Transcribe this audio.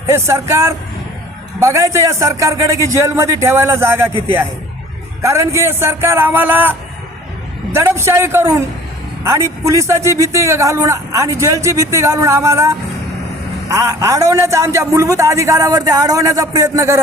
हे सरकार बघायचं या सरकारकडे की जेलमध्ये ठेवायला जागा किती आहे, कारण की हे सरकार आम्हाला दडपशाही करून आणि पोलिसाची भीती घालून आणि जेलची भीती घालून आम्हाला अडवण्याचा, आमच्या मूलभूत अधिकारावरती अडवण्याचा प्रयत्न करत.